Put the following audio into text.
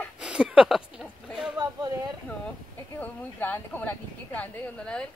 No va a poder. No, es que soy muy grande, como la Kiki es grande, yo no la.